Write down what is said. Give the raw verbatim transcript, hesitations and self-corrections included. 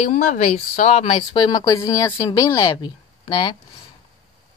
Uma vez só, mas foi uma coisinha assim bem leve, né?